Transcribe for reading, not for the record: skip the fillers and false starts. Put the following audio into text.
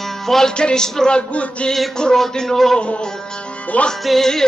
Falkerî ji min re gotî kuro dino wextê.